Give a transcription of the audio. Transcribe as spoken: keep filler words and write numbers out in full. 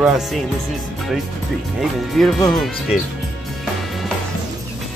Rossine, this is the place to be. Haven's beautiful homestead.